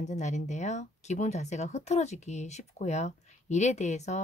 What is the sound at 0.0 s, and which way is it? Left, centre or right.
Speech, left.